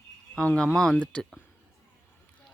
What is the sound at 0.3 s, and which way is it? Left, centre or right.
Speech, centre.